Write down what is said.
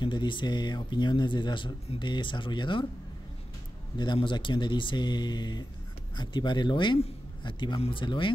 Donde dice opiniones de desarrollador, le damos aquí donde dice activar el OE, activamos el OE.